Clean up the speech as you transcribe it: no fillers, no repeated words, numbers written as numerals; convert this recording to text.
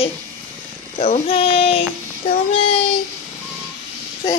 Tell them hey. Tell them hey. Say